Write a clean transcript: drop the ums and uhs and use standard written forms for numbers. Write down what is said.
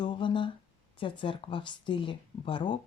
Побудована ця церква в стилі бароко.